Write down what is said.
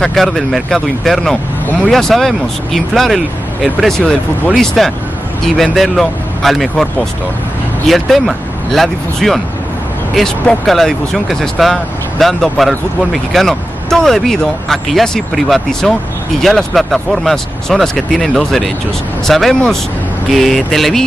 Sacar del mercado interno, como ya sabemos, inflar el precio del futbolista y venderlo al mejor postor. Y el tema, la difusión. Es poca la difusión que se está dando para el fútbol mexicano, todo debido a que ya se privatizó y ya las plataformas son las que tienen los derechos. Sabemos que Televisa